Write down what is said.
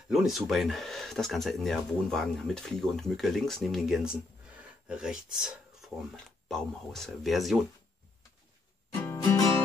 Loni Zubein, das Ganze in der Wohnwagen mit Fliege und Mücke, links neben den Gänsen, rechts vom Baumhaus Version.